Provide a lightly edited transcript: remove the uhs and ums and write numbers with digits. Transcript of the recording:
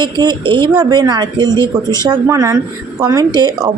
কে এইভাবে নারকেল দিয়ে কচু শাক বানান কমেন্টে।